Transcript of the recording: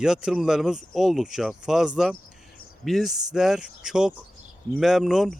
Yatırımlarımız oldukça fazla. Bizler çok memnun.